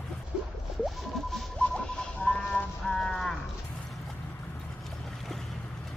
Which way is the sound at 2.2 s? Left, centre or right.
Centre.